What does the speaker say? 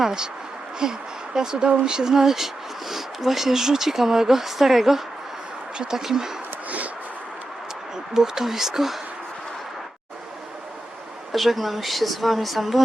Znaleźć. Raz udało mi się znaleźć właśnie rzucika mojego starego przy takim buchtowisku. Żegnam się z wami z ambony.